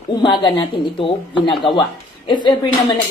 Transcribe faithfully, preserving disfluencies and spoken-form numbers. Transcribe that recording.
Umaga natin ito ginagawa. If ever naman.